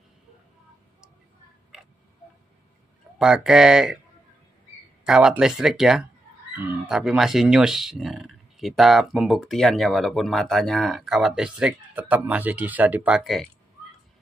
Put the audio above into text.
Pakai kawat listrik ya, tapi masih news ya. Kita pembuktian ya, walaupun matanya kawat listrik tetap masih bisa dipakai.